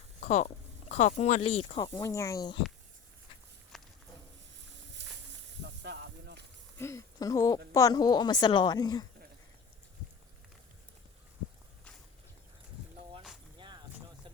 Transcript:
คอกงัวรีด คอกงัวใหญ่ มันโห ป้อนโหออกมาสลอน ร้อน หญ้าพี่น้อง ส